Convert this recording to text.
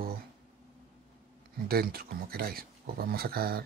dentro, como queráis. Pues vamos a sacar.